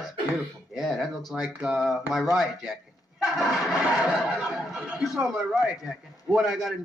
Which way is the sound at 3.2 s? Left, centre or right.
Centre.